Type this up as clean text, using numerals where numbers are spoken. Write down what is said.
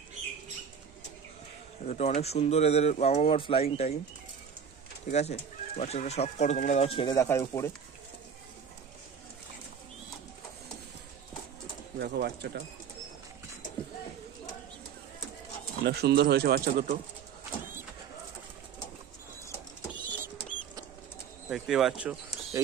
দুটো অনেক সুন্দর, এদের বাবা মার ফ্লাইং টাইম, ঠিক আছে। বাচ্চাটা শখ করো তোমরা, দাও ছেড়ে দেখায় উপরে। দেখো বাচ্চাটা অনেক সুন্দর হয়েছে, বাচ্চা দুটো দেখতেই পাচ্ছ। এই।